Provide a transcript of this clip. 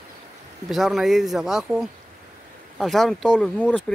Empezaron ahí desde abajo, alzaron todos los muros.